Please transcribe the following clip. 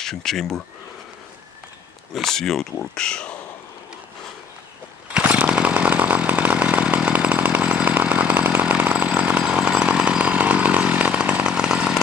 Chamber. Let's see how it works.